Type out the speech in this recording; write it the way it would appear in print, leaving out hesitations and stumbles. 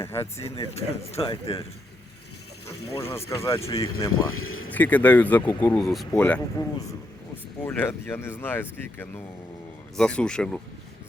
А ціни, знаєте, можна сказати, що їх нема. Скільки дають за кукурузу з поля? Кукурузу, ну, з поля я не знаю скільки, ну. Засушену.